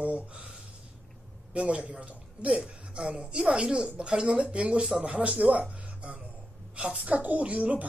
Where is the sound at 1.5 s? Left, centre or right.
Right.